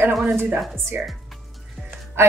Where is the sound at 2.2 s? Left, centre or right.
Right.